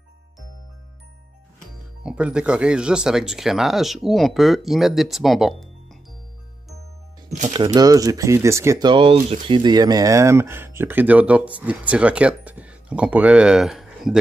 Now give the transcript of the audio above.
On peut le décorer juste avec du crémage ou on peut y mettre des petits bonbons. Donc là, j'ai pris des Skittles, j'ai pris des M&M, j'ai pris des petits roquettes. Donc on pourrait